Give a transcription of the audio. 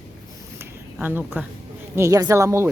А ну-ка. Ні, я взяла молочну.